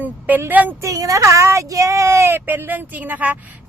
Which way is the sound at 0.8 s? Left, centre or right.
Right.